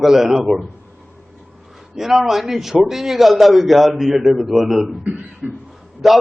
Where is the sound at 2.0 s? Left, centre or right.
Centre.